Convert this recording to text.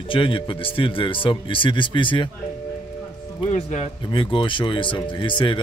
Change it, but still there is some. You see this piece here? Where is that? Let me go show you something. He said.